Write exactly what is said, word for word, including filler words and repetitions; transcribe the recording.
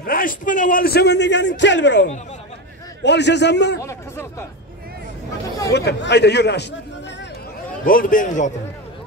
Rashid bilan olishaman deganing kel biroving. Olishasanmi? O'tir, hayda yur Rashid. Bo'ldi, bering zotini.